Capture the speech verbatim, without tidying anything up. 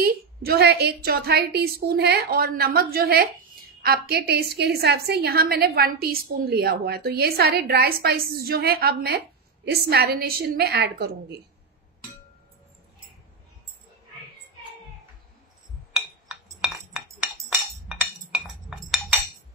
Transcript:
जो है एक चौथाई टीस्पून है और नमक जो है आपके टेस्ट के हिसाब से यहाँ मैंने वन टीस्पून लिया हुआ है। तो ये सारे ड्राई स्पाइसेस जो है अब मैं इस मैरिनेशन में ऐड करूंगी।